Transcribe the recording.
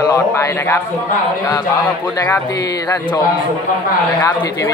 ลอดไปนะครับ ขอขอบคุณนะครับที่ท่านชม นะครับทีทีวี